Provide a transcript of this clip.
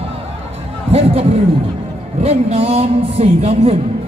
พบกับเรือ ร่องน้ำสีน้ำเงิน